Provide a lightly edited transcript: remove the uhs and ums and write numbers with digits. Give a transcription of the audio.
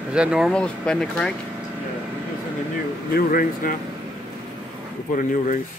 Is that normal to bend the crank? Yeah, we're using the new rings now. We put a new rings.